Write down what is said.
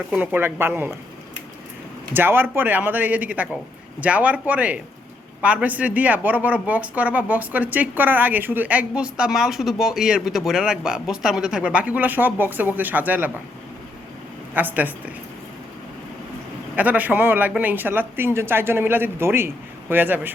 কোনো প্রোডাক্ট বানবো না। যাওয়ার পরে আমাদের এদিকে তাকাও, যাওয়ার পরে পারভেজরে দিয়া বড় বড় বক্স করা বা বক্স করে চেক করার আগে শুধু এক বস্তা মাল শুধু ইয়ের ভিতরে ভরে রাখবা, বস্তার মধ্যে থাকবে, বাকিগুলো সব বক্সে বক্সে সাজায় লাবা আস্তে আস্তে। এতটা সময়ও লাগবে না ইনশাল্লাহ, তিনজন চারজনে মিলা যদি ধরি হয়ে যাবে।